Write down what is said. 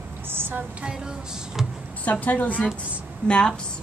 Subtitles. Subtitles. Maps. Maps.